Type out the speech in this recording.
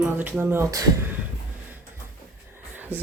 No, zaczynamy od.